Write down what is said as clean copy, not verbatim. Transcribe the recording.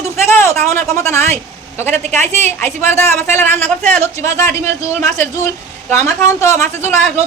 দূর থেকে তাহলে আর ক্ষমতা নাই। তো খেতে থেকে আইসি আইসি পরে আমার ছেলে রান্না করছে লচ্ছি ভাজা, ডিমের ঝোল, মাছের ঝোল। তো আমার খাওন তো মাছের ঝোল আর।